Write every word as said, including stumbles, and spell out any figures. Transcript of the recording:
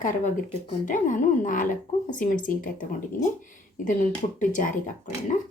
ಖಾರವಾಗಿರಬೇಕು ಅಂದರೆ ನಾನು ನಾಲ್ಕು ಹಸಿಮೆಣಸಿನ್ಕಾಯಿ ತೊಗೊಂಡಿದ್ದೀನಿ. ಇದನ್ನೊಂದು ಪುಟ್ಟ ಜಾರಿಗೆ ಹಾಕ್ಕೊಳ್ಳೋಣ.